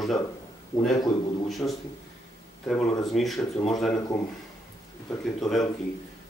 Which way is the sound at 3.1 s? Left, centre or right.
Centre.